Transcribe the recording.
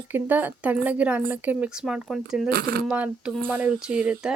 ಕ್ಕಿಂತ ತಣ್ಣಗಿರೋ ಅನ್ನಕ್ಕೆ ಮಿಕ್ಸ್ ಮಾಡ್ಕೊಂಡು ತಿಂದರೆ ತುಂಬ ತುಂಬಾ ರುಚಿ ಇರುತ್ತೆ.